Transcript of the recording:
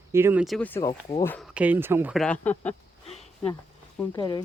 이름은 찍을 수가 없고 개인정보라. 그냥 문패를.